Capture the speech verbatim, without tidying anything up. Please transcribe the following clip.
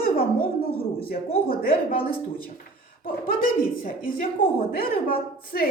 Вам мовну гру, з якого дерева листочок. По- Подивіться, із якого дерева цей.